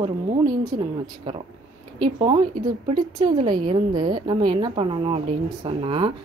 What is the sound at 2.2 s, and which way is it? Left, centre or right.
A woman's voice, centre.